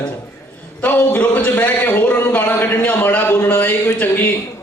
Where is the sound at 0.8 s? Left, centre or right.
Centre.